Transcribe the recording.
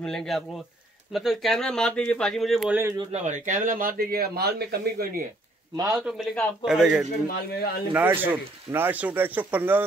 मिलेंगे आपको। मतलब कैमरा मार दीजिए पाजी, मुझे बोलने की जरूरत ना पड़े, कैमरा मार दीजिएगा, माल में कमी कोई नहीं है, माल तो मिलेगा आपको। देखिए, माल मिलेगा। Night suit, night suit 115।